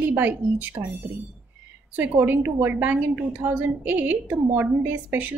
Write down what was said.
By each country. So according to World Bank in 2008, the modern day special